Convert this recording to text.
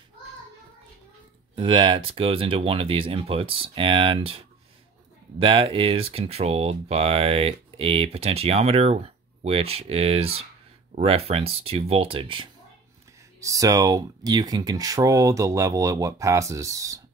that goes into one of these inputs, and that is controlled by a potentiometer, which is referenced to voltage. So you can control the level at what passes.